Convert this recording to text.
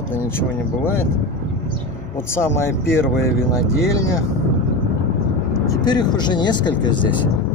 Ничего не бывает. Вот самая первая винодельня. Теперь их уже несколько здесь.